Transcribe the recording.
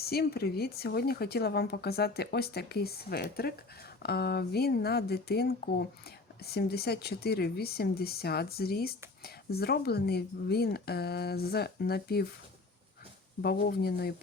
Всім привіт! Сьогодні хотіла вам показати ось такий светрик. Він на дитинку 74-80 зріст. Зроблений він з напівбавовняної.